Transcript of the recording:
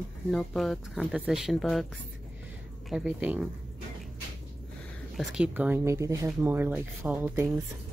Notebooks, composition books, everything. Let's keep going. Maybe they have more like fall things.